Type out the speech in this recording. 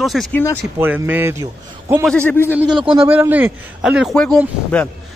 Dos esquinas y por el medio. ¿Cómo es ese business, Miguel Ocon? A ver, hazle el juego. Vean.